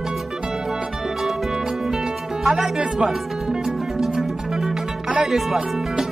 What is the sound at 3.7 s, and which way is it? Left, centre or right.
Music, centre.